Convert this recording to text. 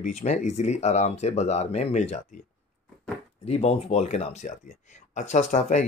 बीच में इजीली आराम से बाज़ार में मिल जाती है। रीबाउंस बॉल के नाम से आती है। अच्छा स्टफ़ है।